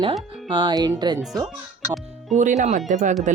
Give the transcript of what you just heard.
Entrance ಊರಿನ ಮಧ್ಯಭಾಗದಲ್ಲಿ.